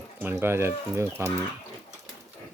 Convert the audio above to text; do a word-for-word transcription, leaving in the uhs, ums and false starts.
มันก็จะเรื่องความ